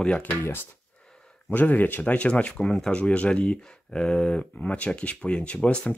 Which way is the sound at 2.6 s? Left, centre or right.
Centre.